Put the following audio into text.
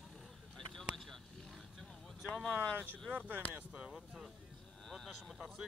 А Тёма чё? Тёма четвертое место. Вот наши мотоциклы.